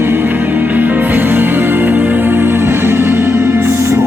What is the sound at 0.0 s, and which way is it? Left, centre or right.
Music, right.